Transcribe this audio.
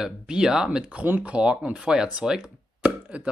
Bier mit Kronkorken und Feuerzeug.